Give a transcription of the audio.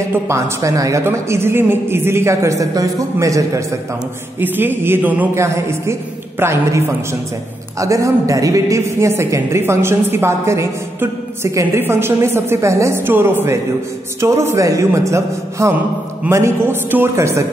तो 5 पेन आएगा, तो मैं इजीली क्या कर सकता हूँ, इसको मेजर कर सकता हूँ। इसलिए ये दोनों क्या है, इसके प्राइमरी फंक्शंस हैं। अगर हम डेरिवेटिव या सेकेंडरी फंक्शंस की बात करें तो सेकेंडरी फंक्शन में सबसे पहला है store of value. Store of value मतलब हम मनी को स्टोर कर सकते।